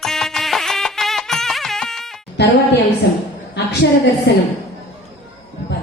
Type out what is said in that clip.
తర్వాతి అంశం అక్షర దర్శనం.